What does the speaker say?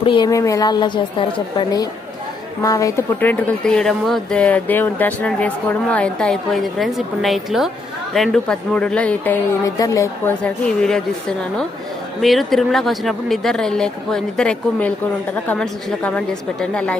ఇప్పుడు ఏమేమి ఎలా ఎలా చేస్తారో చెప్పండి. మావైతే పుట్టు వెంట్రుకలు తీయడము, దేవుని దర్శనం చేసుకోవడము అంతా అయిపోయింది ఫ్రెండ్స్. ఇప్పుడు నైట్లో 2:13లో ఈ టైం నిద్ర లేకపోయేసరికి ఈ వీడియో తీస్తున్నాను. మీరు తిరుమలకి వచ్చినప్పుడు నిద్ర ఎక్కువ మేల్కొని ఉంటారా? కమెంట్ సెక్షన్లో కమెంట్ చేసి పెట్టండి. అలాగే.